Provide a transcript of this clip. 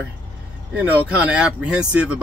You know, kind of apprehensive about.